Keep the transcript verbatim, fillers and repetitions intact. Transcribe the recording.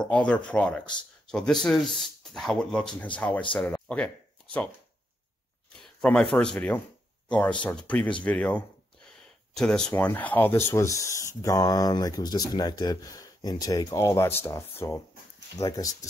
All their products. So this is how it looks and is how I set it up. Okay, so from my first video, or sorry, the previous video to this one, all this was gone, like it was disconnected, intake, all that stuff. So like I